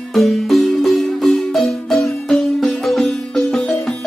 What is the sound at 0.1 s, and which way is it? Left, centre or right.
Marimba, centre.